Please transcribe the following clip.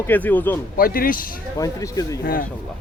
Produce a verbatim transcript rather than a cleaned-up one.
KG ওজন? পঁয়ত্রিশ। পঁয়ত্রিশ কেজি। হ্যাঁ। মাশাআল্লাহ।